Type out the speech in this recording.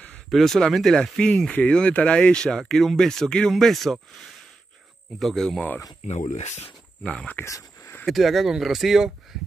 Pero solamente la esfinge. ¿Y dónde estará ella? Quiero un beso, quiero un beso. Un toque de humor, una boludez. Nada más que eso. Estoy acá con Rocío.